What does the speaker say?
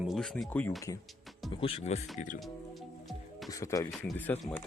Лисний Коюкі. Горщик 20 літрів. Висота 80 метрів.